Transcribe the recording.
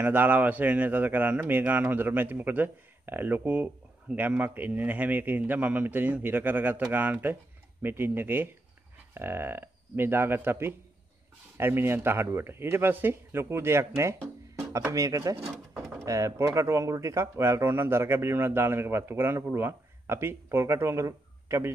දාලා අවශ්‍ය වෙන්නේ තද කරන්න. මේ ගාන හොඳටම ඇති. මොකද ලොකු ගැම්මක් එන්නේ නැහැ මේකෙන් හින්දා මම මෙතනින් හිර කරගත්ත ගානට මේ ටින් එකේ මේ දාගත්ත අපි ඇලුමිනියම් තහඩුවට. ඊට පස්සේ ලොකු දෙයක් නෑ. අපි මේකට පොල් කටු අඟුරු ටිකක් ඔයාලට ඕන නම් දර කැබලි වුණත් දාලා මේක පත්තු කරන්න පුළුවන්. අපි පොල් කටු අඟුරු කැබලි.